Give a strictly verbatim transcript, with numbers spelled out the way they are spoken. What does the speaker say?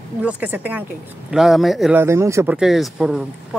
Los que se tengan que ir. La, la denuncia, ¿por qué es? Por... Por